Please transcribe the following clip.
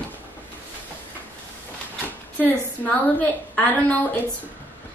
To the smell of it, I don't know, it's